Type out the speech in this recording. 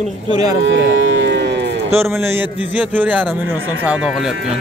4,5 so'rayapti. 4 million 700 ga 4,5 million so'm savdo qilyapti.